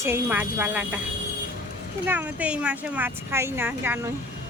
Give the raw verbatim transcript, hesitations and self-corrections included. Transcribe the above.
সেই মাছবালাটা, কিন্তু আমি তো এই মাসে মাছ খাই না, জানোই।